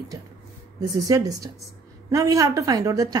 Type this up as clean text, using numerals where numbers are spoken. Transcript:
This is your distance. Now we have to find out the time.